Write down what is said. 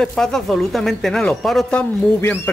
Les pasa absolutamente nada, los paros están muy bien.